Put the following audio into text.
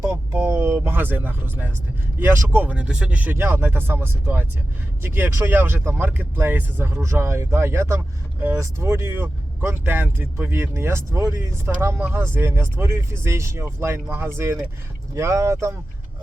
По магазинах рознести. І я шокований, до сьогоднішнього дня одна й та сама ситуація. Тільки якщо я вже там маркетплейси загружаю, да, я там створюю контент відповідний, я створюю інстаграм-магазин, я створюю фізичні офлайн-магазини, я там.